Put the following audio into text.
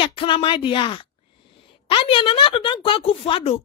Kraman deɛ a, ɛneɛ Nana Addo Dankwa Akufo Addo.